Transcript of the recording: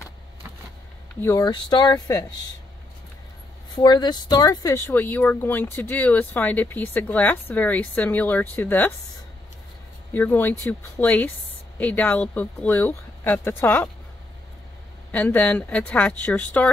Your starfish. For the starfish, what you are going to do is find a piece of glass very similar to this. You're going to place a dollop of glue at the top and then attach your